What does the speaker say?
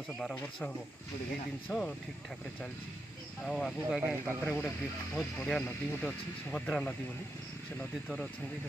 12 ବର୍ଷ ହେବ ଏଇ ଜିନିଷ ଠିକ୍ ଠାକ୍ରେ ଚାଲିଛି। ଆଉ ଆଗକୁ ଆଜ୍ଞା ପାଖରେ ଗୋଟେ ବହୁତ ବଢ଼ିଆ ନଦୀ ଗୋଟେ ଅଛି, ସୁଭଦ୍ରା ନଦୀ ବୋଲି। ସେ ନଦୀ ତର ଅଛନ୍ତି।